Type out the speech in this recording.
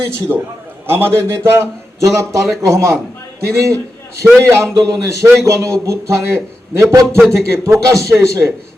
ছিল আমাদের নেতা জনাব তারেক রহমান, তিনি সেই আন্দোলনে, সেই গণ অভ্যুত্থানে নেপথ্যে থেকে প্রকাশ্যে এসে।